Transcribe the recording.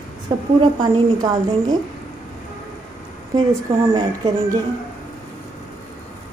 इसका पूरा पानी निकाल देंगे, फिर इसको हम ऐड करेंगे।